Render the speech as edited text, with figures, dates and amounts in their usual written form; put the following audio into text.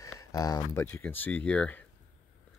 But you can see here,